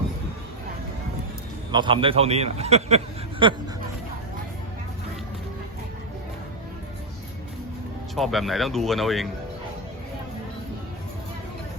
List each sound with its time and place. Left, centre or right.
1.7 s a man's voice: centre
8.1 s speech: centre